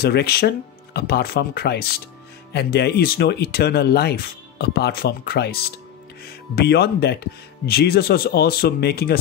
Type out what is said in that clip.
Resurrection apart from Christ, and there is no eternal life apart from Christ. Beyond that, Jesus was also making a